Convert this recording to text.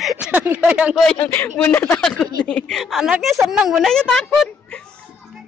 Jangan goyang-goyang, Bunda takut nih. Anaknya senang, bundanya takut.